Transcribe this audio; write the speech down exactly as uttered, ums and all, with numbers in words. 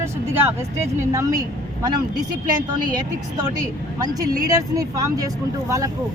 శుద్ధిగా వెస్టేజ్ని నమ్మి మనం డిసిప్లిన్తోని, ఎథిక్స్ తోటి మంచి లీడర్స్ని ఫామ్ చేసుకుంటూ వాళ్ళకు.